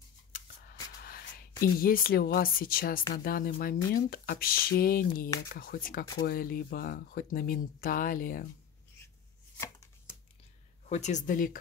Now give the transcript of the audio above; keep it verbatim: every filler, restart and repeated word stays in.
И есть ли у вас сейчас на данный момент общение хоть какое-либо, хоть на ментале, хоть издалека?